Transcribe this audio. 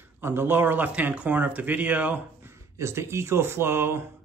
On the lower left-hand corner of the video is the EcoFlow.